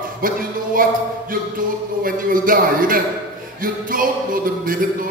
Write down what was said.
But you know what? You don't know when you will die. Amen. You don't know the minute nor